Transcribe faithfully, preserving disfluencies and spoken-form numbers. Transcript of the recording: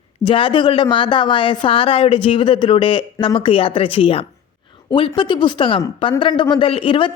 ജാതികളുടെ മാതാവായ സാറായുടെ ജീവിതത്തിലൂടെ നമുക്ക് യാത്ര ചെയ്യാം. ഉൽപ്പത്തി പുസ്തകം പന്ത്രണ്ട് മുതൽ ഇരുപത്തി.